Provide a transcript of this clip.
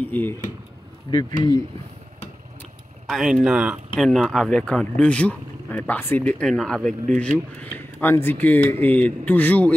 E depi 1 an, 1 an avèk 2 jou, pase de 1 an avèk 2 jou, ann di ke toujou.